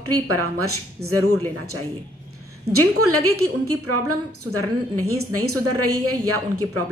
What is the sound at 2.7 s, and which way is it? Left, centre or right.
A woman's voice, right.